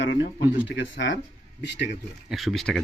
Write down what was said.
কারণে 50 টাকা ছাড়, 20 টাকা জোড়া। 120 টাকা।